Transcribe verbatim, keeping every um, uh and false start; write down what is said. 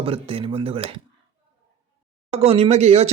ಬರುತ್ತೇನೆ ಬಂಧುಗಳೇ. ಹಾಗೂ ನಿಮಗೆ ಯೋಚನೆ.